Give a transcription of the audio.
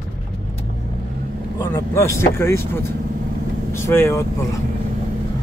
Ona plastika ispod, sve je otpala.